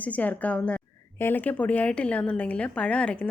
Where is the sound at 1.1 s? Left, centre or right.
Left.